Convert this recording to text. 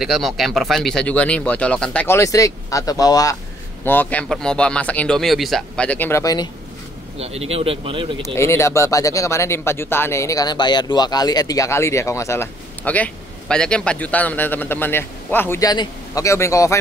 Mau camper van bisa juga nih, bawa colokan teko listrik atau bawa mau camper, mau bawa masak Indomie ya bisa. Pajaknya berapa ini? Enggak, ini kan udah kemarin udah kita Ini double pajaknya kemarin di 4 jutaan ya. Ini karena bayar 2 kali, 3 kali dia kalau nggak salah. Oke, pajaknya 4 juta teman-teman ya. Wah, hujan nih. Oke, Ubin Koko.